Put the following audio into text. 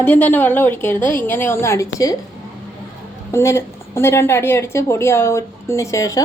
ആദ്യം തന്നെ വെള്ളം ഒഴിക്കരുത്. ഇങ്ങനെ ഒന്ന് അടിച്ച് ഒന്ന് രണ്ട് അടി അടിച്ച് പൊടിയാവുന്നതിന് ശേഷം.